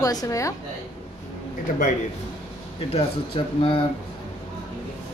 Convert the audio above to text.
আছে ভাইয়া? এটা বাইরের, এটা আছে হচ্ছে আপনার।